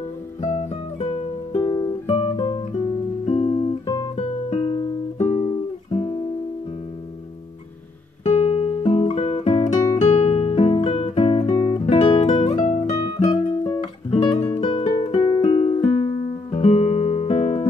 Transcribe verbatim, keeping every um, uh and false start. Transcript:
(no speech)